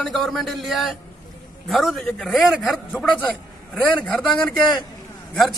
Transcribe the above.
Government लिया है। घर रेन घर झुपड़ा छ, रेन घर दांगन के घर।